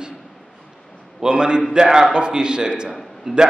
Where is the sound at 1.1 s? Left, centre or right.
Right.